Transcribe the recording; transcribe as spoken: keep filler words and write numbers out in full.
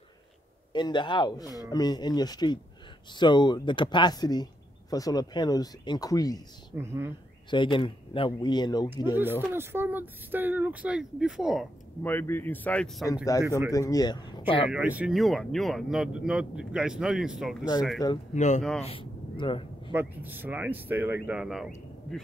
In the house, I mean, in your street. So the capacity for solar panels increase. Mm-hmm. So again, now we didn't know, you didn't But this know. Transformer stay looks like before. Maybe inside something different. Inside something, yeah. Change. I see new one, new one. Not, not guys, not installed the same. Not installed. No, No. no. But this line stay like that now.